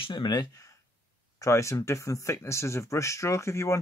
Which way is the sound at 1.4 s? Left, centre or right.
Left.